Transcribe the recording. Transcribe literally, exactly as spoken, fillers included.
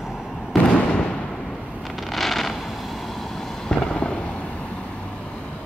(no speech)